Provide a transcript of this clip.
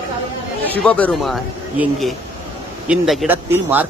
சிவபெருமான் எங்கே? இந்த இடத்தில்.